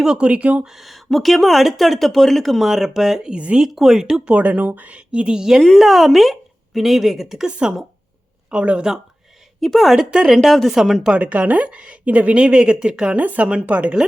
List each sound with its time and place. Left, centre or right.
0.0 s speech: centre
0.3 s speech: right
0.6 s speech: centre
3.3 s speech: right
3.6 s speech: centre
4.3 s speech: right
5.5 s speech: centre
7.4 s speech: centre
9.6 s a woman's voice: centre
9.9 s speech: centre
10.4 s speech: centre
10.8 s speech: centre
11.2 s speech: right; by 13.1 s centre
13.1 s speech: right